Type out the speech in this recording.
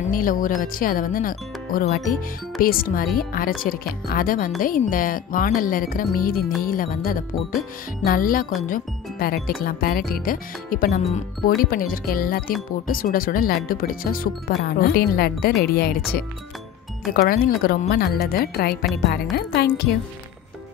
தண்ணியில் ஊற வச்சு அதை வந்து நான் ஒரு வாட்டி பேஸ்ட் மாதிரி அரைச்சிருக்கேன். அதை வந்து இந்த வாணலில் இருக்கிற மீதி நெய்யில் வந்து அதை போட்டு நல்லா கொஞ்சம் பெரட்டிக்கலாம். பெரட்டிட்டு இப்போ நம்ம பொடி பண்ணி வச்சுருக்க எல்லாத்தையும் போட்டு சுட சுட லட்டு பிடிச்சா சூப்பரான ப்ரோட்டீன் லட்டு ரெடி ஆகிடுச்சு. இது குழந்தைங்களுக்கு ரொம்ப நல்லது. ட்ரை பண்ணி பாருங்கள். Thank you.